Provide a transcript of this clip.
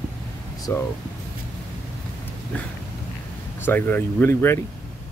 So it's like, are you really ready?